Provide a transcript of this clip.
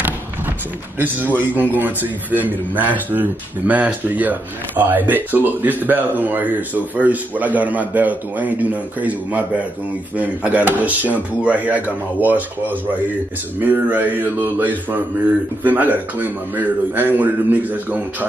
So this is where you gonna go into, you feel me? The master, yeah. All right, bet. So look, this the bathroom right here. So first, what I got in my bathroom, I ain't do nothing crazy with my bathroom, you feel me? I got a little shampoo right here. I got my washcloths right here. It's a mirror right here, a little lace front mirror. You feel me? I gotta clean my mirror though. I ain't one of them niggas that's gonna try